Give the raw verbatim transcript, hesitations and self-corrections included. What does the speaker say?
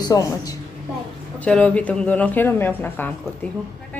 So much. चलो अभी तुम दोनों खेलो, मैं अपना काम करती हूँ।